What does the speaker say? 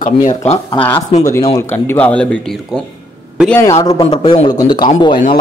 கம்மியாக இருக்கலாம். ஆனால் ஆஃப்டர்நூன் பார்த்தீங்கன்னா உங்களுக்கு கண்டிப்பாக அவைலபிலிட்டி இருக்கும். பிரியாணி ஆர்டர் பண்ணுறப்போ உங்களுக்கு வந்து காம்போ என்னெல்லாம்.